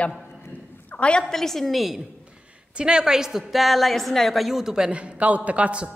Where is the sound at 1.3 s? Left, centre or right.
Centre.